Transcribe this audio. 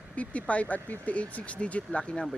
55 at 58, 6-digit lucky number.